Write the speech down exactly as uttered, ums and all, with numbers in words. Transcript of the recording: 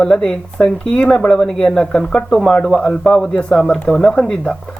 ಅಲ್ಲದೆ ಸಂಕೀರ್ಣ ಬೆಳವಣಿಗೆಯನ್ನು ಕಣ್ಕಟ್ಟು ಮಾಡುವ ಅಲ್ಪಾವಧಿಯ ಸಾಮರ್ಥ್ಯವನ್ನು ಹೊಂದಿದ್ದ.